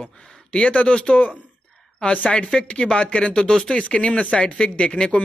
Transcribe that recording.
तो ये था दोस्तों। साइड इफेक्ट की बात करें तो दोस्तों इसके निम्न साइड इफेक्ट देखने को।